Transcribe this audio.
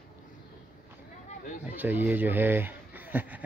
अच्छा, ये जो है।